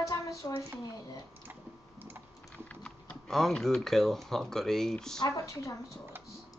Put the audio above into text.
A diamond sword if you need it. I'm good, Kettle. I've got heaps. I've got two diamond swords.